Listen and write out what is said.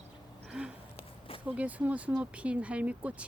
속에 숨어 숨어 핀 할미꽃이.